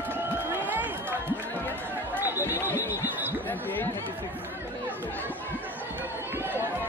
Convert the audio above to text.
28-36.